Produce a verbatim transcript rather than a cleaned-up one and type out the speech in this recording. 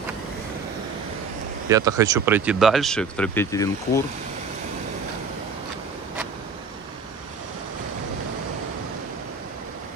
Я-то хочу пройти дальше, к тропе Терренкур.